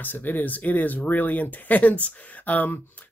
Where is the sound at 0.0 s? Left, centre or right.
Left.